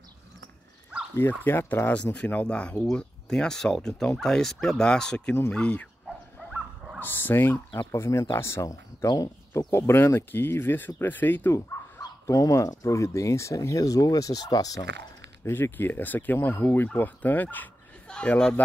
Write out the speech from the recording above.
E aqui atrás, no final da rua, tem asfalto. Então tá esse pedaço aqui no meio, sem a pavimentação. Então, tô cobrando aqui e ver se o prefeito toma providência e resolve essa situação. Veja aqui, essa aqui é uma rua importante, ela dá